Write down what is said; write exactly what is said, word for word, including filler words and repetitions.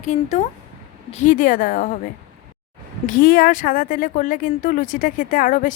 কিন্তু ঘি দিয়ে দেওয়া হবে। ঘি আর সাদা তেলে করলে কিন্তু লুচিটা খেতে আরও বেশি।